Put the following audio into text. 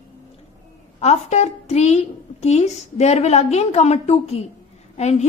After 3 keys, there will again come a 2 key, and